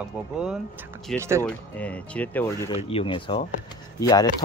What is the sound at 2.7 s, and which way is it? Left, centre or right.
Speech, left.